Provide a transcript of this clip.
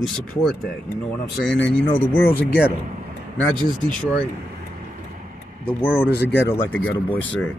We support that, you know what I'm saying? And you know, the world's a ghetto. Not just Detroit. The world is a ghetto, like the Geto Boy said.